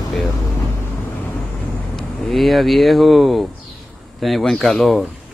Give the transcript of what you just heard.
Perro. Vea, viejo. Tiene buen calor.